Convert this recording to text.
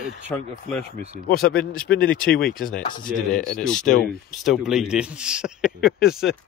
A chunk of flesh missing. What's that been? It's been nearly 2 weeks, isn't it, since he did it, and it's still bleeding. So.